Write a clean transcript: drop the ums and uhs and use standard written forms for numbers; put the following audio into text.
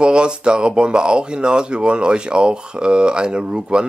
Voraus, darauf wollen wir auch hinaus. Wir wollen euch auch eine Rogue One